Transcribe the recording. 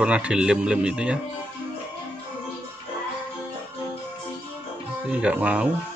Pernah dilem-lem itu ya, tapi nggak mau.